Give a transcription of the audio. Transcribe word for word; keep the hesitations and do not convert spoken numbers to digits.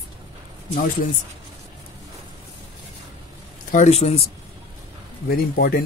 Now students, third students, very important.